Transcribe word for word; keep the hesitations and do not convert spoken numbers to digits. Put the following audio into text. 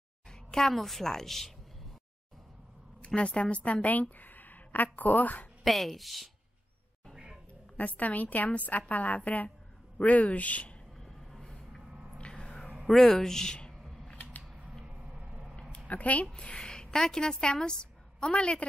Camouflage. Nós temos também a cor beige. Nós também temos a palavra rouge. Rouge. Ok? Então, aqui nós temos uma letra.